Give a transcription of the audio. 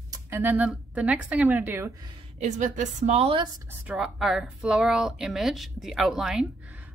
And then the next thing I'm going to do is with the smallest straw or floral image, the outline,